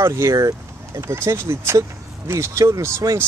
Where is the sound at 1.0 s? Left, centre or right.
Right.